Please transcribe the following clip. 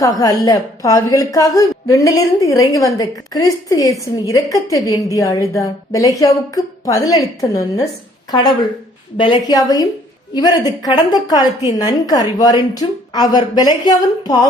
அல்ல, பாவிகளுக்காக விண்ணிலிருந்து இறங்கி வந்த கிறிஸ்து இயேசுவின் இரக்கத்தை வேண்டி அழுதார். பெலகியாவுக்கு பதிலளித்த நொன்னஸ், கடவுள் பெலகியாவையும் இவரது கடந்த காலத்தை நன்கு அறிவார் என்றும் அவர் பெலகியாவின் பாவ